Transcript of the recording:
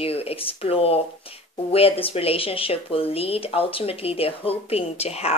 Explore where this relationship will lead. Ultimately, they're hoping to have